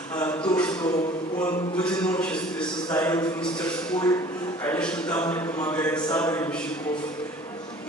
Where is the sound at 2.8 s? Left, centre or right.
Centre.